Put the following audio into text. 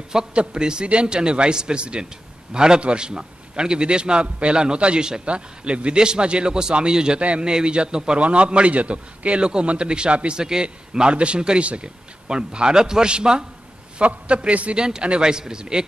ફક્ત પ્રેસિડેન્ટ અને vice president Bharat વર્ષમાં, કારણ કે વિદેશમાં પહેલાં નહોતા જઈ શકતા, એટલે વિદેશમાં જે લોકો સ્વામીજી જતા એમને એવી જાતનો પરવાનો આપ મળી જતો કે એ લોકો મંત્ર દીક્ષા આપી શકે, માર્ગદર્શન કરી શકે. પણ ભારત વર્ષમાં ફક્ત પ્રેસિડેન્ટ અને વાઇસ પ્રેસિડેન્ટ. એ.